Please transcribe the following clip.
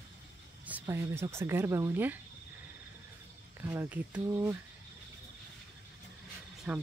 Supaya besok segar bangunnya. Kalau gitu, sampai.